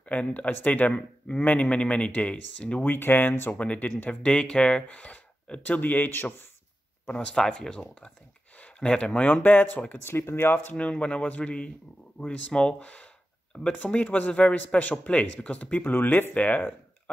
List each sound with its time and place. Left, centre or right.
0.0 s speech: left
2.8 s speech: left
3.5 s speech: left
7.3 s speech: centre
9.3 s speech: left
10.0 s speech: left
10.5 s speech: left
10.8 s speech: left
16.3 s speech: left